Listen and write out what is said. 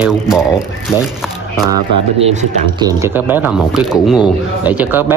Bộ đấy. Và bên em sẽ tặng kèm cho các bác là một cái củ nguồn để cho các bác.